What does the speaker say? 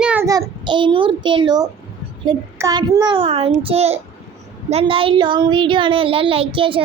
ആകെ 700 റുപ്യ ഉള്ളൂ. ഫ്ലിപ്കാർട്ടിൽ നിന്ന് വാങ്ങിച്ച്. ഇതെന്തായാലും ലോങ് വീഡിയോ ആണ്. എല്ലാം ലൈക്ക് ചെയ്യുക.